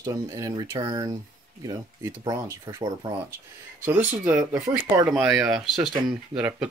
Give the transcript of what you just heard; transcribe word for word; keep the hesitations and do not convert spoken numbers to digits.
And in return, you know, eat the prawns, the freshwater prawns. So this is the, the first part of my uh, system that I put.